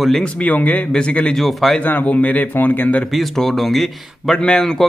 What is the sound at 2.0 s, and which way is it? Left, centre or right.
Speech, left.